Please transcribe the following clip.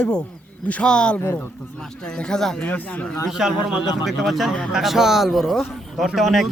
বিশাল বড়, দেখা যাক। বিশাল বড় মাছ দর্শক দেখতে পাচ্ছেন, বিশাল বড়, ধরতে অনেক।